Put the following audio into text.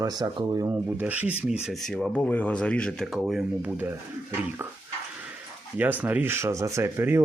Порося, коли йому буде 6 місяців, або ви його заріжете, коли йому буде рік. Ясна річ, що за цей період.